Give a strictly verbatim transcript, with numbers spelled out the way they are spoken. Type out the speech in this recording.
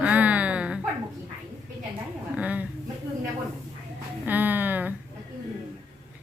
อ่า คนบ่ขี้หายเป็นจังได๋วะ อ่า มันอึ้งนะคนบ่ขี้หาย อ่า มันอึ้ง.